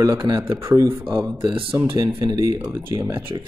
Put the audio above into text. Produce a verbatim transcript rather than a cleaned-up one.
We're looking at the proof of the sum to infinity of a geometric.